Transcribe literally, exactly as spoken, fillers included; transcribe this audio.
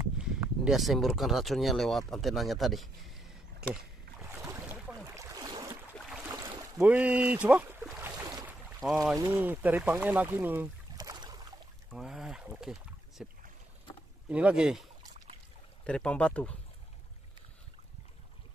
Dia semburkan racunnya lewat antenanya tadi. Oke. Boy, coba. Oh, ini teripang enak ini. Wah, oke, sip. Ini lagi teripang batu.